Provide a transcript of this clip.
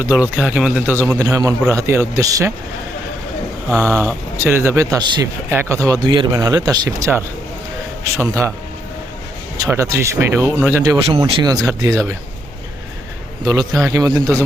দৌলতখান হাকিমুদ্দিন তজুমদ্দিন হয়ে মনপুরা হাতিয়ার উদ্দেশ্যে ছেড়ে যাবে তারশিপ 1 অথবা 2-এর ব্যানারে তারশিপ 4, সন্ধ্যা 6টা 30 মিনিট। নৌযানটি অবশ্য মুন্সিগঞ্জ ঘাট দিয়ে যাবে। দৌলতখান হাকিমুদ্দিন।